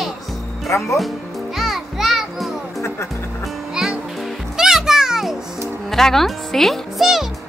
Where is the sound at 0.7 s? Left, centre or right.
Left.